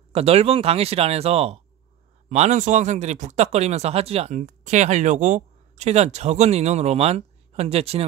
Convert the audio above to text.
그러니까 넓은 강의실 안에서 많은 수강생들이 북닥거리면서 하지 않게 하려고 최대한 적은 인원으로만 현재 진행.